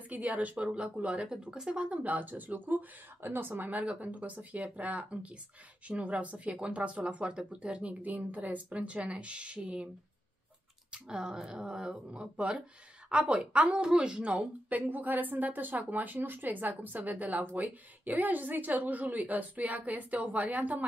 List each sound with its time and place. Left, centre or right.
0.1 s a woman's voice: right
10.9 s a woman's voice: centre